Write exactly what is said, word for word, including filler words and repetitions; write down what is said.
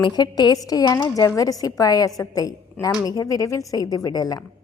மிக டேஸ்டியான ஜவ்வரிசி பாயாசத்தை நாம் மிக விரைவில் செய்து விடலாம்.